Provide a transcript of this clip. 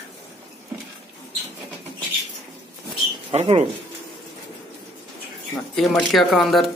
ये मटकिया का अंदर।